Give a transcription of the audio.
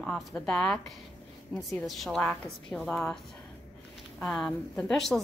Off the back, you can see the shellac is peeled off. The bristles